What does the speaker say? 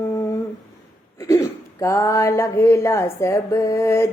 કાલા ઘેલા શબ્દ.